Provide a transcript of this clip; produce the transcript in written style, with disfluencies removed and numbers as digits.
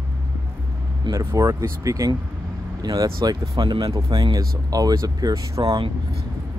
Metaphorically speaking, you know, that's like the fundamental thing, is always appear strong.